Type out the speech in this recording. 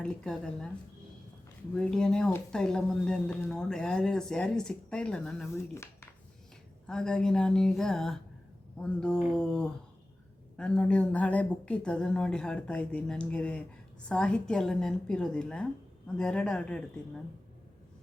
ಮಾಡಲಿಕ್ಕಾಗಲ್ಲ. ವೀಡಿಯೋನೇ ಹೋಗ್ತಾ ಇಲ್ಲ ಮುಂದೆ ಅಂದರೆ ನೋಡಿ, ಯಾರಿಗೂ ಸಿಗ್ತಾ ಇಲ್ಲ ನನ್ನ ವೀಡಿಯೋ. ಹಾಗಾಗಿ ನಾನೀಗ ಒಂದು, ನಾನು ನೋಡಿ ಒಂದು ಹಳೆ ಬುಕ್ಕಿತ್ತು, ಅದನ್ನು ನೋಡಿ ಹಾಡ್ತಾ ಇದ್ದೀನಿ. ನನಗೆ ಸಾಹಿತ್ಯ ಎಲ್ಲ ನೆನಪಿರೋದಿಲ್ಲ. ಒಂದೆರಡು ಹಾಡು ಹಾಡ್ತೀನಿ ನಾನು.